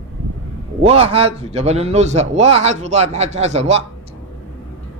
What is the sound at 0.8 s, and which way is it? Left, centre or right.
A man's voice, centre.